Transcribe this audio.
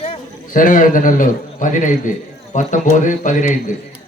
Seruvazhuthanallur 15, 19-15.